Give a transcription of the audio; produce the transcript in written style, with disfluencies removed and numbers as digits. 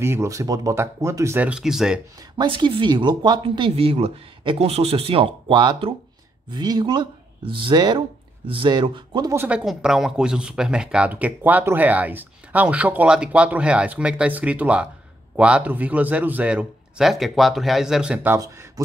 Vírgula, você pode botar quantos zeros quiser. Mas que vírgula? O 4 não tem vírgula. É como se fosse assim, ó, 4,00. Quando você vai comprar uma coisa no supermercado que é R$ 4, ah, um chocolate de R$ 4, como é que tá escrito lá? 4,00, certo? Que é R$ 4,00.